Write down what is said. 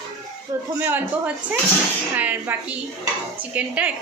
প্রথমে অল্প হচ্ছে, আর বাকি চিকেনটা।